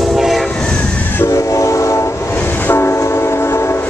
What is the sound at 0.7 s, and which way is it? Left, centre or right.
Train, left.